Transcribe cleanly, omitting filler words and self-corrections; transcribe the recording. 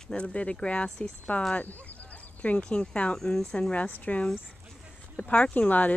Little bit of grassy spot, drinking fountains and restrooms. The parking lot